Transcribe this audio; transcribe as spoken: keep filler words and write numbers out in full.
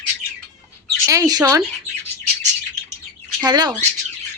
এই শোন, হ্যালো।